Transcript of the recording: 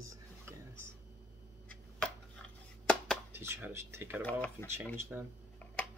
I guess. Teach you how to take it off and change them.